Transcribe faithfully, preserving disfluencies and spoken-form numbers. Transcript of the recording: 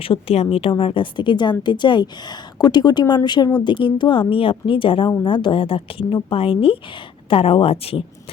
সত্যি আমি এটা ওনার কাছ থেকে জানতে চাই। কোটি কোটি মানুষের মধ্যে কিন্তু আমি, আপনি যারা ওনার দয়া দাক্ষিণ্য পাইনি তারাও আছি।